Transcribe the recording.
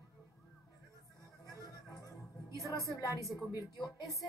Isra Seblani se convirtió ese